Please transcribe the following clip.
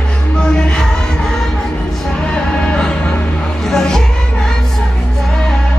문을 하나 만들자. 너의 맘속에.